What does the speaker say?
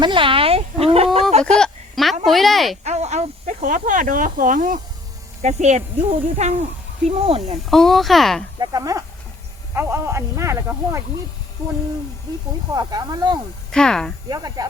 มันหลาย อ๋อก็คือหมักปุ๋ยเลย เอาไปขอพ่อดอของเกษตรอยู่ทางที่มูนเนี่ย อ๋อค่ะ แล้วก็มาเอาอันนี้มาแล้วก็ห้อยมีฝุ่นมีปุ๋ยคอกก็เอามาลง ค่ะ เดี๋ยวก็จะ